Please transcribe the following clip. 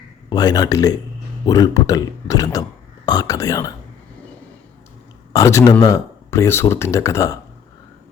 വയനാട്ടിലെ ഉരുൾപൊട്ടൽ ദുരന്തം, ആ കഥയാണ്. അർജുൻ എന്ന പ്രിയ സുഹൃത്തിന്റെ കഥ.